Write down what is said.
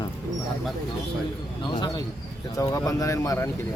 हानमार केली. त्या चौघा पाच जणांनी मारहाण केली.